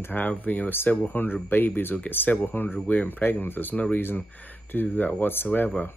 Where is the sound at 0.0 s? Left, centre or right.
Left.